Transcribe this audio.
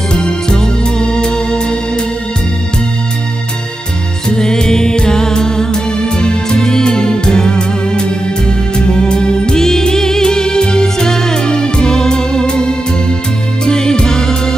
心中。虽然今朝梦已成空，最好。